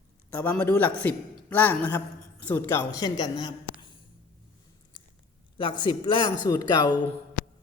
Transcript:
ต่อมามาดูหลัก10ล่างนะครับ สูตรเก่าเช่นกันนะครับ หลัก10ล่างสูตรเก่า